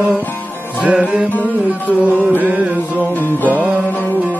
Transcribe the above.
Zerrê mi to rê zon dano.